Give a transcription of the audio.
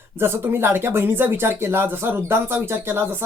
जसं तुम्ही लाडक्या बहिणीचा विचार केला, जसा वृद्धांचा विचार केला, जसा